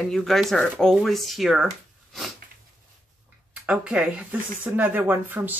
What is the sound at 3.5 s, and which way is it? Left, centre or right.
Speech, centre.